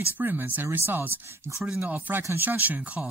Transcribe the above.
Experiments and results, including the off-flight construction cost.